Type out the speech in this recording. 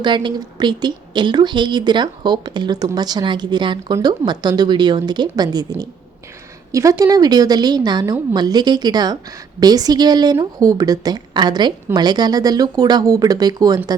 Gardening with ಪ್ರೀತಿ. ಎಲ್ಲರೂ ಹೇಗಿದ್ದೀರಾ? Hope ಎಲ್ಲರೂ ತುಂಬ ಚೆನ್ನಾಗಿದ್ದೀರಾ ಅಂದ್ಕೊಂಡು ಮತ್ತೊಂದು ವಿಡಿಯೋಂದಿಗೆ ಬಂದಿದ್ದೀನಿ. ಇವತ್ತಿನ ವಿಡಿಯೋದಲ್ಲಿ ನಾನು ಮಲ್ಲಿಗೆ ಗಿಡ ಬೇಸಿಗೆಯಲ್ಲೇನೂ ಹೂ ಬಿಡುತ್ತೆ, ಆದರೆ ಮಳೆಗಾಲದಲ್ಲೂ ಕೂಡ ಹೂ ಬಿಡಬೇಕು ಅಂತ.